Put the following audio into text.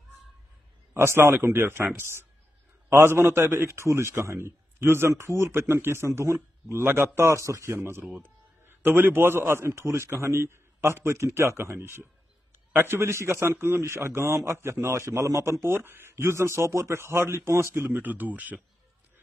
السلام علیکم ڈِیَر فرٛٮ۪نٛڈٕس، آز وَنو تۄہہِ بہٕ أکہِ ٹھوٗلٕچ کہانی، یُس زَن ٹھوٗل پٔتمٮ۪ن کینٛژھن دۄہَن لگاتار سُرخیَن منٛز روٗد۔ تہٕ ؤلِو بوزو آز اَمہِ ٹھوٗلٕچ کہانی، اَتھ پٔتۍ کِنۍ کیٛاہ کہانی چھِ۔ ایٚکچُؤلی چھِ گژھان کٲم، یہِ چھُ اکھ گام اکھ یَتھ ناو چھُ ملہٕ مپن پور، یُس زَن سوپور پٮ۪ٹھ ہارڈلی 5 کِلوٗمیٖٹر دوٗر چھُ۔